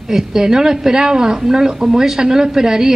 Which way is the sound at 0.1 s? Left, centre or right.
Centre.